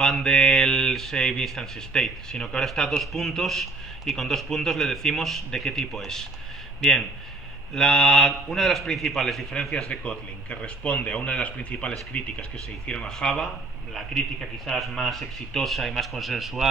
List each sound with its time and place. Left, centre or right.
0.0 s speech: centre
13.9 s speech: centre